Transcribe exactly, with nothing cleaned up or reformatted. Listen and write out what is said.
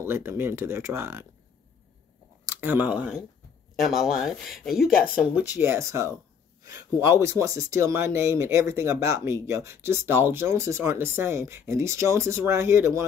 Let them into their tribe. Am I lying? Am I lying? And you got some witchy ass hoe who always wants to steal my name and everything about me. Yo, just all Joneses aren't the same. And these Joneses around here that want